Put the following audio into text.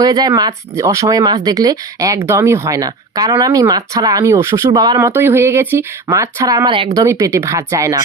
হয়ে যায় মাছ অসময়ে মাছ দেখলে একদমই হয় না। কারণ আমি মাছ ছাড়া আমিও শ্বশুর বাবার মতোই হয়ে গেছি, মাছ ছাড়া আমার একদমই পেটে ভাত যায় না।